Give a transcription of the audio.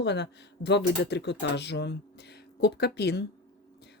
Два види трикотажу. Копкапін.